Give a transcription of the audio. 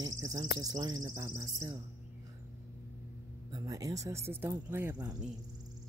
Because I'm just learning about myself. But my ancestors don't play about me.